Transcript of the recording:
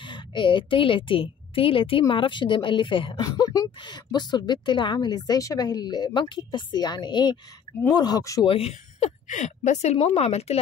Tea latte، tea latte معرفش ده مألفاها. بصوا البيض طلع عامل إزاي، شبه البانكيك بس يعني إيه مرهق شوية. بس المهم عملت لها.